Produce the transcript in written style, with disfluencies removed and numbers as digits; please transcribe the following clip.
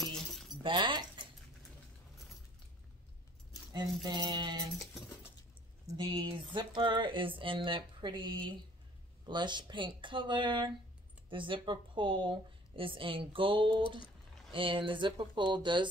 Back, and then the zipper is in that pretty blush pink color. The zipper pull is in gold, and the zipper pull does